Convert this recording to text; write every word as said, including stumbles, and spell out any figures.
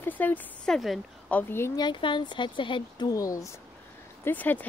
Episode seven of Yin Yang Fans Head-to-Head Duels. This head-to-head